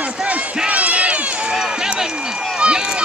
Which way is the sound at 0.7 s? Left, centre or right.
Right.